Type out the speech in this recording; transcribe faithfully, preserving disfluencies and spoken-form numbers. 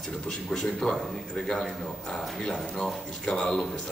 Dopo cinquecento anni regalino a Milano il cavallo che sta.